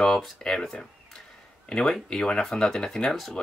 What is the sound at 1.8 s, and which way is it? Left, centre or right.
Speech, centre.